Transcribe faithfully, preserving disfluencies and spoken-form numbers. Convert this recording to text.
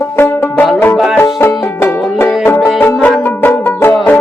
ভালোবাসি বলে বেমান বুক।